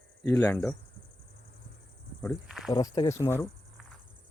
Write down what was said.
ಈ ಲ್ಯಾಂಡು ನೋಡಿ, ರಸ್ತೆಗೆ ಸುಮಾರು.